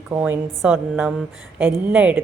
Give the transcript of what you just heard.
Coin, സ്വർണം എല്ലാം എടുത്തു.